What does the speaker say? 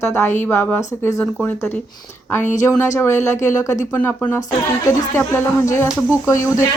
आई बाबा सगळेजण कोणीतरी. आणि जेवणाच्या वेळेला गेलं कधी पण आपण असं की कधीच ते आपल्याला म्हणजे असं भूक येऊ देत.